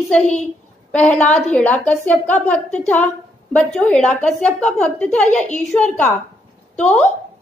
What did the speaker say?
सही। प्रहलाद हिरण्यकश्यप का भक्त था। बच्चों, हिरण्यकश्यप का भक्त था या ईश्वर का? तो